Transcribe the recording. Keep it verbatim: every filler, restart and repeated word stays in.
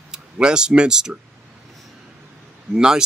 Westminster. Nice.